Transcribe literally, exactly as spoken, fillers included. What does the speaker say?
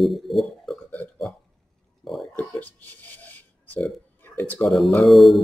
Oh, look at that. Oh, my goodness. So it's got a low